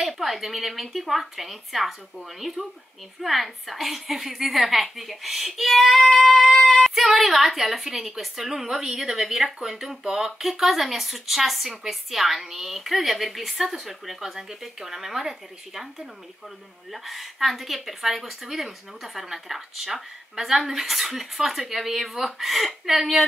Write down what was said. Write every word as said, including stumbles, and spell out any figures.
E poi il duemilaventiquattro è iniziato con YouTube, l'influenza e le visite mediche. Yeah! Siamo arrivati alla fine di questo lungo video dove vi racconto un po' che cosa mi è successo in questi anni. Credo di aver glissato su alcune cose, anche perché ho una memoria terrificante, non mi ricordo nulla, tanto che per fare questo video mi sono dovuta fare una traccia basandomi sulle foto che avevo nel mio